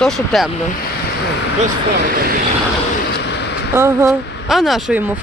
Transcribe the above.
То, що темно. Без фар. Ага. А на що йому?